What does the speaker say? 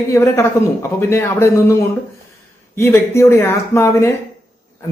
ഇവരെ കടക്കുന്നു. അപ്പൊ പിന്നെ അവിടെ നിന്നും കൊണ്ട് ഈ വ്യക്തിയുടെ ആത്മാവിനെ